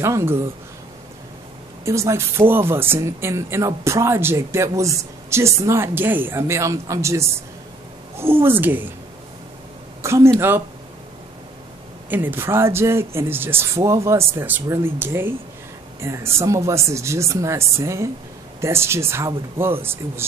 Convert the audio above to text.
Younger, it was like four of us in a project that was just not gay. I mean, I'm just, who was gay? Coming up in the project, and it's just four of us that's really gay, and some of us is just not saying. That's just how it was. It was.